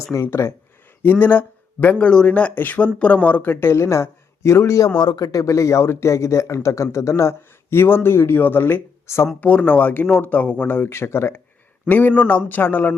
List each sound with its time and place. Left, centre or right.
0.4 s speech: left
1.0 s speech: left
2.0 s speech: left
2.6 s speech: left
3.4 s speech: left
3.8 s speech: left
5.5 s a man's voice: left
7.7 s speech: left
8.4 s speech: left
9.1 s speech: left
9.4 s speech: left
10.7 s speech: left
11.9 s speech: left